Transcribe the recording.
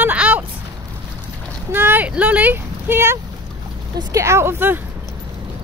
Out! No, Lolly, here. Let's get out of the...